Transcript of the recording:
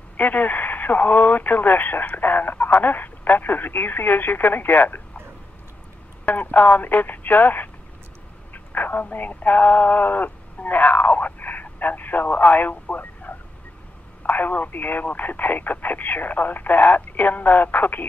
It is so delicious, and honest, that's as easy as you're going to get. And it's just coming out now, and so I will be able to take a picture of that in the cookie.